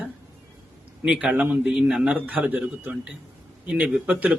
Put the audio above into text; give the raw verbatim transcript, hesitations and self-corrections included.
నీ కళ్ళ ముందు ఇన్ని అనర్థాలు జరుగుతుంటే, ఇన్ని విపత్తులు.